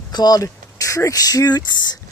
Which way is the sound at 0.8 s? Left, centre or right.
Left.